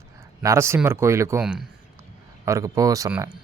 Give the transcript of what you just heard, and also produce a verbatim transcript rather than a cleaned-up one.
நரசிம்மர் கோயிலுக்கும் அவருக்கு போக சொன்னேன்.